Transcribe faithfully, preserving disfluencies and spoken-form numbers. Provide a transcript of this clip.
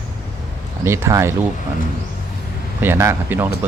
อันนี้ถ่ายรูปอัน พญานาคให้พี่น้องได้เบิ่ง.